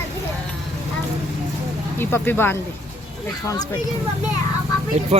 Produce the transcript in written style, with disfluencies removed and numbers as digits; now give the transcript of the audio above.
ఈ పప్పి బాగుంది, head phones పెట్టుకుని. హెడ్.